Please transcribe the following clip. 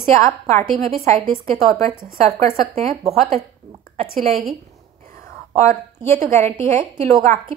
इसे आप पार्टी में भी साइड डिश के तौर पर सर्व कर सकते हैं, बहुत अच्छी लगेगी। और ये तो गारंटी है कि लोग आपकी